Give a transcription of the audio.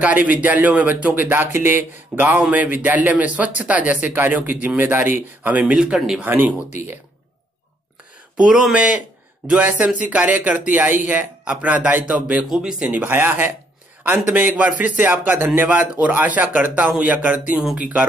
सरकारी विद्यालयों में बच्चों के दाखिले, गांव में विद्यालय में स्वच्छता जैसे कार्यों की जिम्मेदारी हमें मिलकर निभानी होती है। पूर्व में जो एसएमसी कार्य करती आई है, अपना दायित्व बेखूबी से निभाया है। अंत में एक बार फिर से आपका धन्यवाद और आशा करता हूं या करती हूं कि।